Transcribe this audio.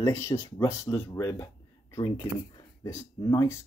Delicious Rustler's rib, drinking this nice